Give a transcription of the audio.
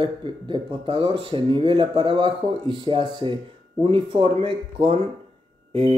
Despostador se nivela para abajo y se hace uniforme con